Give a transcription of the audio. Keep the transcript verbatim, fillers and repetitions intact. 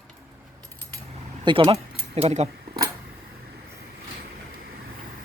ติดก่อนมั้ยติดก่อนติดก่อน